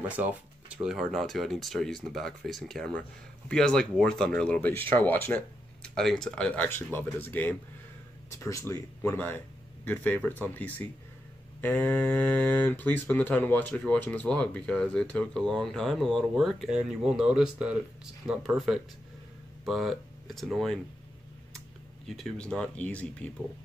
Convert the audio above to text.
Myself, it's really hard not to. I need to start using the back-facing camera. Hope you guys like War Thunder a little bit. You should try watching it. I actually love it as a game. It's personally one of my good favorites on PC. And please spend the time to watch it if you're watching this vlog, because it took a long time, a lot of work, and you will notice that it's not perfect, but it's annoying. YouTube's not easy, people.